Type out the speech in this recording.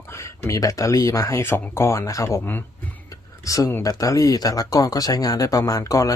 มีแบตเตอรี่มาให้ 2 ก้อนนะครับผม ซึ่งแบตเตอรี่แต่ละก้อนก็ใช้งานได้ประมาณก้อนละ